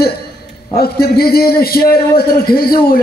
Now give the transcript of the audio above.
اكتب جزيل الشعر واترك هزوله.